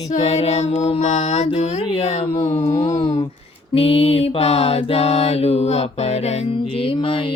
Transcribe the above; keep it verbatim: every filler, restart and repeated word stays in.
స్వరము మాధుర్యము, నీ పాదాలు అపరంజిమయ.